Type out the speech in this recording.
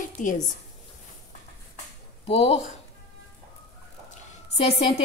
Certeza. Por R$